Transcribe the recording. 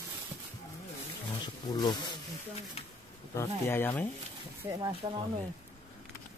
Oh, 10. Roti ayamnya. Sik Mas anu.